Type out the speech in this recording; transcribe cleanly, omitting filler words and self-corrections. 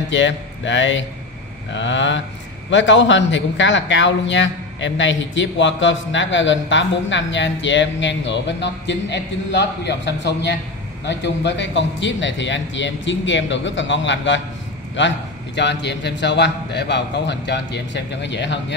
Anh chị em. Đây. Đó. Với cấu hình thì cũng khá là cao luôn nha. Em này thì chip Qualcomm Snapdragon 845 nha anh chị em, ngang ngửa với Note 9 S9 Plus của dòng Samsung nha. Nói chung với cái con chip này thì anh chị em chiến game đồ rất là ngon lành rồi. Rồi thì cho anh chị em xem sơ qua để vào cấu hình cho anh chị em xem cho nó dễ hơn nhé.